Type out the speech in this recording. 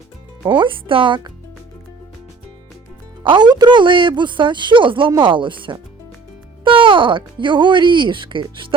Ось так. А у тролейбуса що зламалося? Так, його ріжки.